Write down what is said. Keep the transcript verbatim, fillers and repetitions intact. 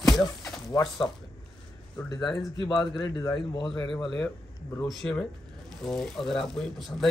सिर्फ व्हाट्सअप पे। तो डिज़ाइन की बात करें, डिज़ाइन बहुत रहने वाले हैं ब्रोशे में। तो अगर आपको ये पसंद है।